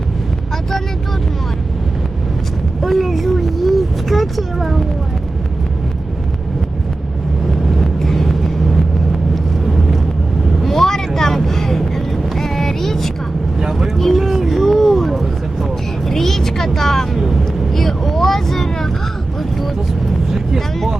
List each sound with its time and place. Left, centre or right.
2.8 s vehicle: centre
7.8 s vehicle: centre
10.6 s vehicle: centre
13.6 s vehicle: centre
13.8 s vehicle: centre
14.6 s a sound: centre
16.0 s music: centre
16.6 s vehicle: centre